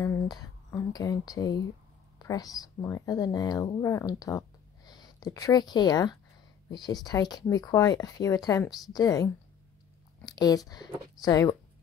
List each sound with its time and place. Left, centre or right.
0.0 s speech: centre